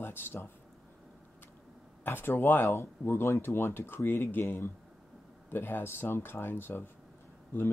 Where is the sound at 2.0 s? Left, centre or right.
Left.